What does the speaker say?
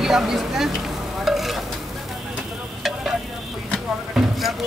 आप देख सकते हैं।